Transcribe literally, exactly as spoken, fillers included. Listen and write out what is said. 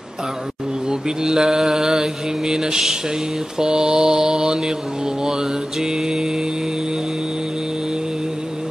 أعوذ بالله من الشيطان الرجيم.